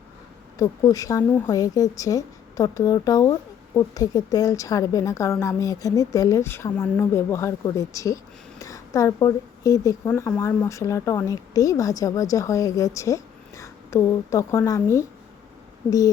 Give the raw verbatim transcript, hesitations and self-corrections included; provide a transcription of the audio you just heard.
তো কষানো হয়ে গেছে, ততটাও ওর থেকে তেল ছাড়বে না, কারণ আমি এখানে তেলের সামান্য ব্যবহার করেছি। তারপর এই দেখুন আমার মশলাটা অনেকটাই ভাজা ভাজা হয়ে গেছে। তো তখন আমি দিয়ে।